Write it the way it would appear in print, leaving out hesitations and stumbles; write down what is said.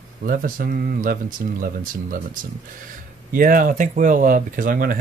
Levinson, Levinson, Levinson, Levinson. Yeah, I think we'll, because I'm going to